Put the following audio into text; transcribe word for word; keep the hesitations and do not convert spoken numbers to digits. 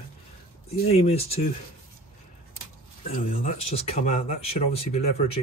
The aim is to, there we are, that's just come out. That should obviously be leveraging.